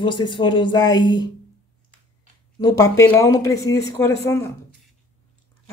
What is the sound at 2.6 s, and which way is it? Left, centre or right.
Speech, centre.